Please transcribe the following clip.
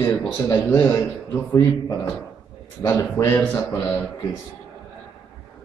O sea, la ayudé, yo fui para darle fuerzas, para que.